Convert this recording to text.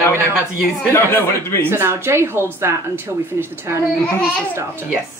Now we know how to use it. Now we know what it means. So now Jay holds that until we finish the turn and then he's the starter. Yes.